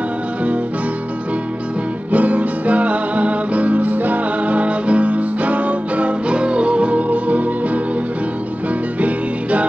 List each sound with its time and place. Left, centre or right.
2.1 s music: right
9.0 s music: right